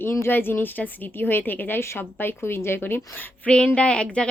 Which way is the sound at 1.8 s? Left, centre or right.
Left.